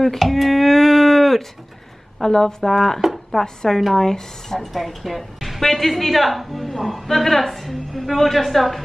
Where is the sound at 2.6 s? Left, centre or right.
Centre.